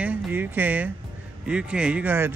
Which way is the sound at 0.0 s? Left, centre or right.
Centre.